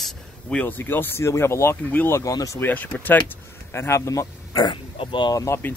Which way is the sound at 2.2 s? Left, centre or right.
Left.